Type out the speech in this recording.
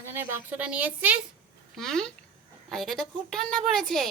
বাক্সটা নিয়ে এসছিস? আজকে তো খুব ঠান্ডা পড়েছে।